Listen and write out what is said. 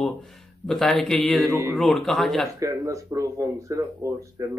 बताए कि ये रोड कहाँ जाती। Ortskenntnisprüfung, सिर्फ।